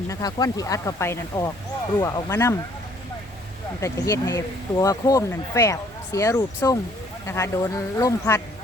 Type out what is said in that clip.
นะคะควันที่อัดเข้าไปนั่นออกรั่วออกมานำ มันก็จะเฮ็ดให้ตัวโคมนั่นแฟบเสียรูปทรงนะคะ โดนลมพัด